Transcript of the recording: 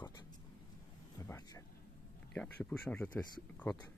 Kot. Zobaczcie. Ja przypuszczam, że to jest kot.